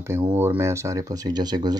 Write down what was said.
पे हूँ और मैं सारे प्रोसीजर से गुजरा।